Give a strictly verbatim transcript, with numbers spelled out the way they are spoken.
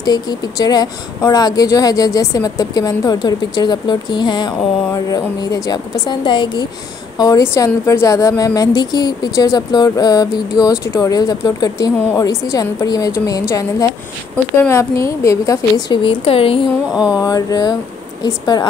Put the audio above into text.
Day की picture है और आगे जो है जैसे जैसे मतलब कि मैंने थोड़ी थोड़ी पिक्चर्स अपलोड की हैं और उम्मीद है जी आपको पसंद आएगी। और इस चैनल पर ज़्यादा मैं मेहंदी की pictures upload, videos, tutorials upload करती हूँ और इसी चैनल पर, ये मेरा जो मेन चैनल है उस पर मैं अपनी बेबी का फेस रिवील कर रही हूँ और इस पर।